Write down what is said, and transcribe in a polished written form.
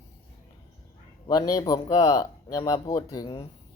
วันนี้ผมก็จะมาพูดถึง